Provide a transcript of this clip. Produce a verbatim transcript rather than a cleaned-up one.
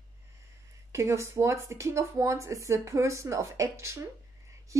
King of Swords. The King of Wands is a person of action. He